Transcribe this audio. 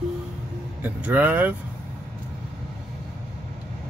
In the drive.